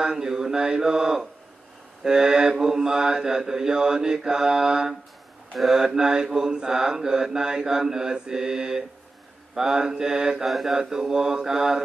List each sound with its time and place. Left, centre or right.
0.0 s mantra: centre
5.5 s mantra: centre
10.4 s mantra: centre